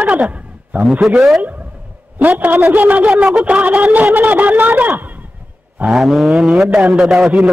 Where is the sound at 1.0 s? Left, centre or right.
Centre.